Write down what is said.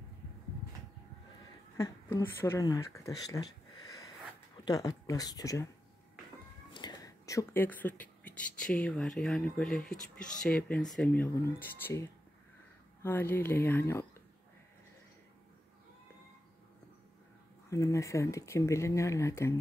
Bunu soran arkadaşlar. Bu da atlas türü. Çok egzotik bir çiçeği var. Yani böyle hiçbir şeye benzemiyor bunun çiçeği. Haliyle yani hanımefendi kim bilir nerelerden.